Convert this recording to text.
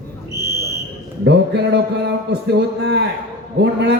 डोक्याला डोकं लावून कुस्ती होत नाही. गुण मिळाला.